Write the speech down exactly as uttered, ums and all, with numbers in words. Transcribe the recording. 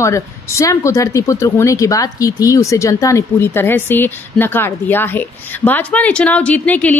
और स्वयं को धरती पुत्र होने की बात की थी, उसे जनता ने पूरी तरह से नकार दिया है। भाजपा ने चुनाव जीतने के लिए।